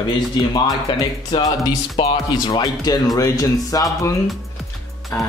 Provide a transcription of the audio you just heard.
HDMI connector. This part is Radeon Ryzen 7.